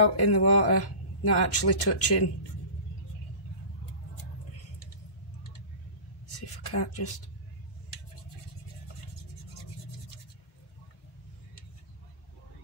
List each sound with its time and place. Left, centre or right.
0.1 s speech: left
6.7 s speech: left